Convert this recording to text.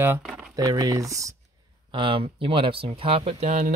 There is, you might have some carpet down in